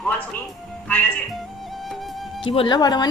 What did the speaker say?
বল শুনি, হয়ে গেছে? কি বললো বড়?